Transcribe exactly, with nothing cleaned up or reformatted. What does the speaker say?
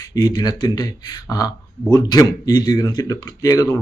ഈ ദിനത്തിന്റെ ആ ബോധ്യം, ഈ ദിനത്തിന്റെ പ്രത്യേകത.